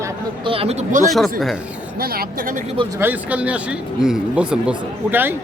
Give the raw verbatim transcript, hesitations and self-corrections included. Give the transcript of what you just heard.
আপনার তো আমি তো বলে দিছি। দোষারোপ, হ্যাঁ। না না, আপনাকে আমি কি বলছি ভাই, স্কেল নিয়ে আসি। হুম, বলছেন বলছেন। উঠাই।